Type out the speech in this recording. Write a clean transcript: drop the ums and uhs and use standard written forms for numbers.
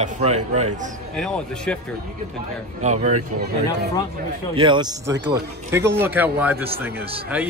Right, right. And oh, the shifter, Pentair. Oh, very cool. Very cool. And up front, let me show you. Yeah, let's take a look. Take a look how wide this thing is. How you